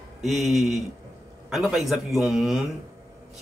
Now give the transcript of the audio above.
E, ann pran pa egzanp yon moun.